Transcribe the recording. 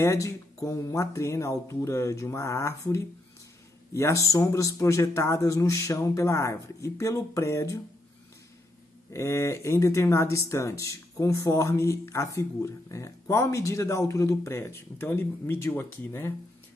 Mede com uma trena a altura de uma árvore e as sombras projetadas no chão pela árvore e pelo prédio em determinado instante, conforme a figura, né? Qual a medida da altura do prédio? Então, ele mediu aqui, né?